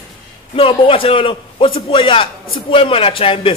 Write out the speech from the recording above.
No, but watch out now. But suppose a man a try him best.